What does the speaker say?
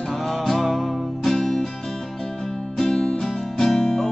Car.